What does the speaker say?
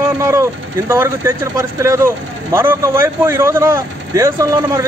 అన్నారు, ఇంతవరకు తెచ్చిన పరిస్థితి లేదు. మరొక వైపు ఈ రోజున దేశంలో మన